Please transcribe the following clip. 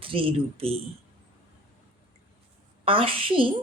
রূপে। আশ্বিন।